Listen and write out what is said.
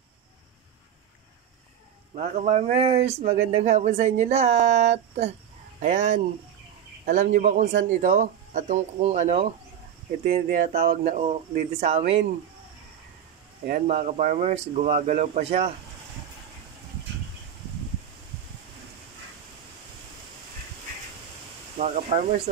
Mga ka-farmers, magandang hapon sa inyo lahat. Ayan, alam niyo ba kung saan ito? At kung ano? Ito yung tinatawag na oak dito sa amin. Ayan mga ka-farmers, gumagalaw pa siya. Mga ka-farmers,